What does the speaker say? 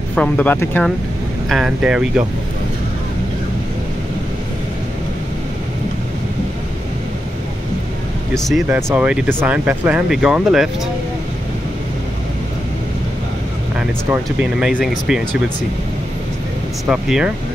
From the Vatican, and there we go. You see, that's already the sign, Bethlehem. We go on the left. And it's going to be an amazing experience, you will see. Let's stop here.